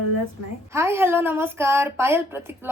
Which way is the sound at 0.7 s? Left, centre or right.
Centre.